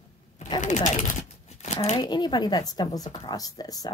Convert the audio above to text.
Everybody. All right, anybody that stumbles across this.